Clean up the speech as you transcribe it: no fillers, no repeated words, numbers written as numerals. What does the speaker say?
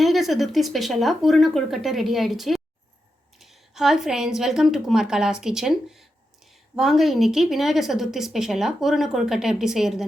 விநாயகர் சதுர்த்தி ஸ்பெஷலாக பூரண கொழுக்கட்டை ரெடி ஆயிடுச்சு. Hi friends, welcome to Kumar Kala's kitchen. வாங்க, இன்றைக்கி விநாயகர் சதுர்த்தி ஸ்பெஷலாக பூரண கொழுக்கட்டை எப்படி செய்கிறதுன்னு.